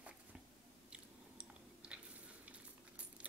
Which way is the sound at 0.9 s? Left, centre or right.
Centre.